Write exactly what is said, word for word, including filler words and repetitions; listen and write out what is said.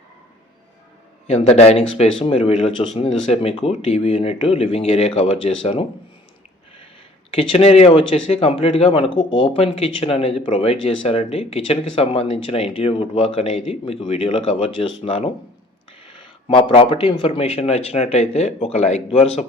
ఎంత dining space మీరు వీడియోలో చూస్తుంది. ఇంతసేపు మీకు T V unit, living area cover చేశాను. కిచెన్ ఏరియా వచ్చేసి కంప్లీట్గా మనకు ఓపెన్ కిచెన్ అనేది ప్రొవైడ్ చేశారండి. కిచెన్కి సంబంధించిన interior wood work అనేది మీకు వీడియోలో కవర్ చేస్తున్నాను. మా ప్రాపర్టీ ఇన్ఫర్మేషన్ నచ్చినట్టయితే ఒక లైక్ ద్వారా.